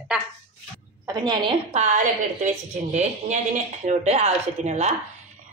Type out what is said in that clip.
കേട്ടോ. അപ്പം ഞാൻ പാലൊക്കെ എടുത്ത് വെച്ചിട്ടുണ്ട്. ഇനി അതിനോട്ട് ആവശ്യത്തിനുള്ള